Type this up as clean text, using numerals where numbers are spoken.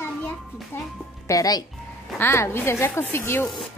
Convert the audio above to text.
Pera aí. Ah, a Luísa já conseguiu.